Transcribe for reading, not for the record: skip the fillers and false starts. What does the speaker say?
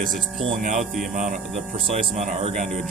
Is it's pulling out the precise amount of argon to